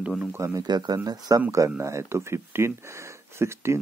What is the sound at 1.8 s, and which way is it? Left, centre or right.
Speech, right.